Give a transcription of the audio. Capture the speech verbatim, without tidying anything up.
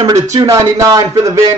Number to two ninety-nine for the